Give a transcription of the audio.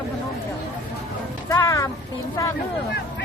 พนมจ้ะ ซ่าตีนซ่ามือ